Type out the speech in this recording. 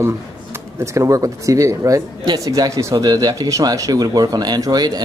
It's going to work with the TV, right? Yes, exactly. So the application actually will work on Android.